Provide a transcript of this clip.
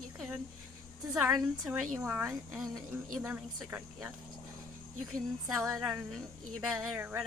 You can design them to what you want, and it either makes a great gift. You can sell it on eBay.